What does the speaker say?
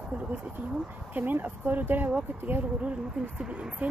كل جزء فيهم. كمان أفكاره درع واقي تجاه الغرور اللي ممكن يصيب الإنسان.